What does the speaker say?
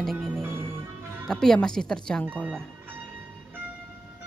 Ini. Tapi ya masih terjangkau lah.